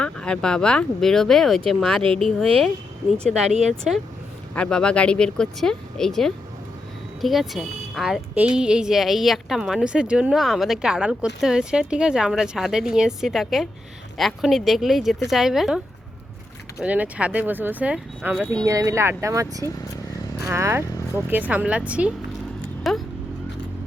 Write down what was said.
আর বাবা বেরোবে, ওই যে মা রেডি হয়ে নিচে দাঁড়িয়েছে আর বাবা গাড়ি বের করছে, এই যে, ঠিক আছে। আর এই যে এই একটা মানুষের জন্য আমাদেরকে আড়াল করতে হয়েছে, ঠিক আছে। আমরা ছাদে নিয়ে এসেছি তাকে, এখনই দেখলেই যেতে চাইবে, ওই জন্য ছাদে বসে বসে আমরা তিনজনে মিলে আড্ডা মারছি আর ওকে সামলাচ্ছি।